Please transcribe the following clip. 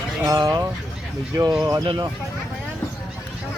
Oo, medyo ano no.